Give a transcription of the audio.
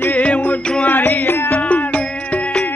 ஊற்றும் அறிய.